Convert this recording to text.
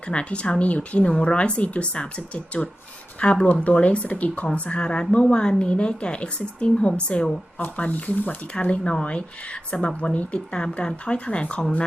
ขณะที่เช้านี้อยู่ที่ 104.37 จุด ภาพรวมตัวเลขเศรษฐกิจของสหรัฐเมื่อวานนี้ได้แก่ Existing Home Sale ออกมาดีขึ้นกว่าที่คาดเล็กน้อยสำหรับวันนี้ติดตามการถ้อยแถลงของ